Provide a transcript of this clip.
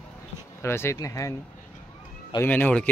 पर वैसे इतने हैं नहीं। अभी मैंने हुड़के।